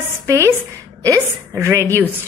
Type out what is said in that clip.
Space is reduced.